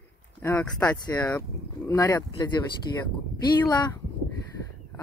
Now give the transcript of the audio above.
Кстати, наряд для девочки я купила.